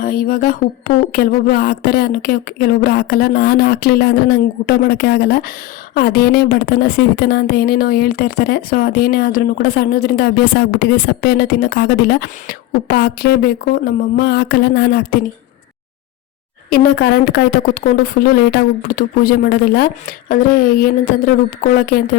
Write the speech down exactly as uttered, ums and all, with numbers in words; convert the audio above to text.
ಇವಾಗ ಉಪ್ಪು ಕೆಲವೊಬ್ರು ಹಾಕ್ತಾರೆ ಅನ್ನೋಕ್ಕೆ, ಕೆಲವೊಬ್ರು ಹಾಕಲ್ಲ. ನಾನು ಹಾಕಲಿಲ್ಲ ಅಂದರೆ ನಂಗೆ ಊಟ ಮಾಡೋಕ್ಕೆ ಆಗಲ್ಲ. ಅದೇನೇ ಬಡತನ ಸಿರಿತನ ಅಂತ ಏನೇನೋ ಹೇಳ್ತಾ ಇರ್ತಾರೆ. ಸೊ ಅದೇನೇ ಆದ್ರೂ ಕೂಡ ಸಣ್ಣದ್ರಿಂದ ಅಭ್ಯಾಸ ಆಗ್ಬಿಟ್ಟಿದೆ, ಸಪ್ಪೆಯನ್ನು ತಿನ್ನೋಕ್ಕಾಗೋದಿಲ್ಲ, ಉಪ್ಪು ಹಾಕಲೇಬೇಕು. ನಮ್ಮಮ್ಮ ಹಾಕಲ್ಲ, ನಾನು ಹಾಕ್ತೀನಿ. ಇನ್ನು ಕರೆಂಟ್ ಕಾಯ್ತಾ ಕುತ್ಕೊಂಡು ಫುಲ್ಲು ಲೇಟಾಗಿ ಹೋಗ್ಬಿಡ್ತು ಪೂಜೆ ಮಾಡೋದೆಲ್ಲ. ಅಂದರೆ ಏನಂತಂದರೆ ರುಬ್ಕೊಳ್ಳೋಕೆ ಅಂತ.